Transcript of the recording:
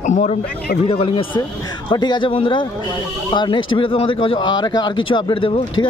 মরম video calling এসছে। তো ঠিক আছে বন্ধুরা, আর নেক্সট ভিডিওতে তোমাদেরকে আর কিছু আপডেট দেবো, ঠিক আছে।